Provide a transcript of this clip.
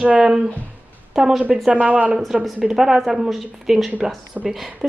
Że ta może być za mała, ale zrobię sobie dwa razy, albo możecie w większej blaszce sobie.